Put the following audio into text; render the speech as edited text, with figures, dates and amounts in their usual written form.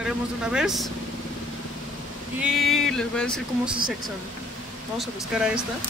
Haremos de una vez y les voy a decir cómo se sexan. Vamos a pescar a esta.